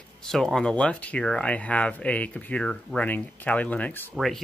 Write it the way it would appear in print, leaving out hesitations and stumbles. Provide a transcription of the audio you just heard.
So on the left here, I have a computer running Kali Linux. Right